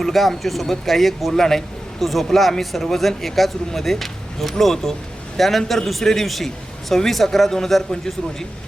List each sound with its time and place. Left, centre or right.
0.0 s a man's voice: centre